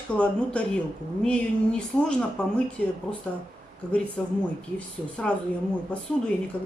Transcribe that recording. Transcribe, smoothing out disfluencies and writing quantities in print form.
Одну тарелку. Мне ее несложно помыть просто, как говорится, в мойке, и все. Сразу я мою посуду, я никогда